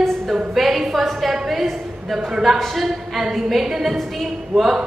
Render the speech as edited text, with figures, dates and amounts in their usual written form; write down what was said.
The very first step is the production and the maintenance team work.